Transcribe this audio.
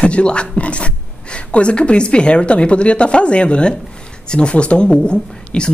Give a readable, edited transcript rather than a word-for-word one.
De lá. Coisa que o príncipe Harry também poderia estar fazendo, né? Se não fosse tão burro, isso.